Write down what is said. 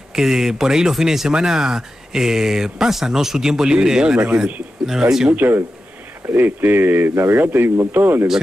Que por ahí los fines de semana pasan, ¿no?, su tiempo libre en la navegación. Hay muchas navegantes, hay un montón.